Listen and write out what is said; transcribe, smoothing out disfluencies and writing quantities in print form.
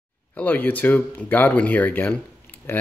Hello YouTube, Godwin here again.